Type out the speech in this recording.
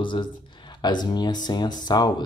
As minhas senhas salvas.